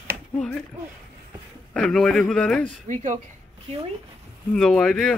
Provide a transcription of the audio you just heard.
What? I have no idea who that is. Rico Keeley? No idea.